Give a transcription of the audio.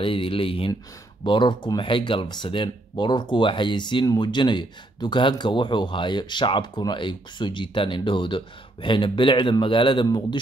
Leeyihiin boorarku maxay galabsadeen? Boorarku waa xayeysiin muujinayo dukaanka wuxuu haayo, shacabkuna ay kusoo jiitaan indhahooda, waxayna bilicda magaalada Muqdisho.